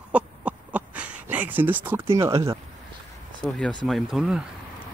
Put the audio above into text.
Leck, sind das Druckdinger, Alter. So, hier sind wir im Tunnel.